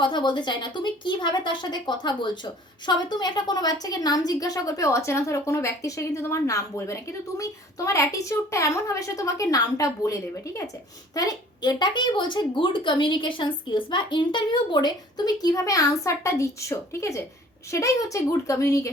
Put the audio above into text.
কথা বলতে চায় না, তুমি কিভাবে তার সাথে কথা বলছো। সবে তুমি একটা কোনো বাচ্চাকে নাম জিজ্ঞাসা করবে, অচেনা ধরো কোনো ব্যক্তি, সে কিন্তু তোমার নাম বলবে না, কিন্তু তুমি তোমার অ্যাটিটিউডটা এমন হবে সে তোমাকে নামটা বলে দেবে, ঠিক আছে? তাহলে এটাকেই বলছে good communication skills, বা ইন্টারভিউ বোর্ডে তুমি কিভাবে আনসারটা দিচ্ছ, ঠিক আছে, সেটাই হচ্ছে গুড কমিউনিকেশন।